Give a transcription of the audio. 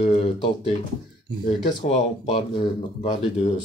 Tenter. Qu'est-ce qu'on va en parler de?